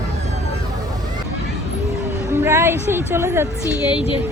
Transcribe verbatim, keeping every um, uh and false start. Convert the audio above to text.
আমরা এসেই চলে যাচ্ছি, এই যে।